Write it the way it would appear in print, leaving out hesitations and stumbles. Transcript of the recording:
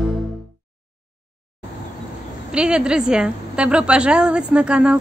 Привет, друзья! Добро пожаловать на канал.